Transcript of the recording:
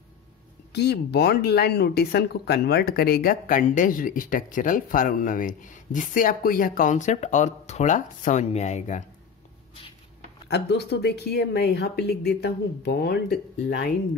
कि bond line notation को convert करेगा condensed structural formula में, जिससे आपको यह कॉन्सेप्ट और थोड़ा समझ में आएगा। अब दोस्तों देखिए, मैं यहाँ पे लिख देता हूँ बॉन्ड लाइन।